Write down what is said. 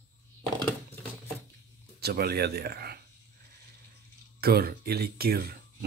Coba lihat ya. Gor Ilikir.